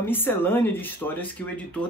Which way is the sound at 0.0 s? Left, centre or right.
Centre.